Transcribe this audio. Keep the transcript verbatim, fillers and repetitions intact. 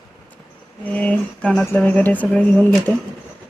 हे कानातलं वगैरे सगळं घेऊन घेते.